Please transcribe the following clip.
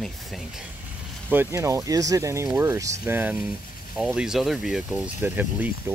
Me think. But, you know, is it any worse than all these other vehicles that have leaked?